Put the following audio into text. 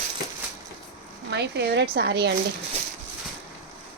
My favourite sari అండి.